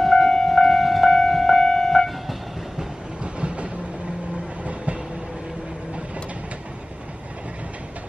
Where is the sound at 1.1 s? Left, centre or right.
Centre.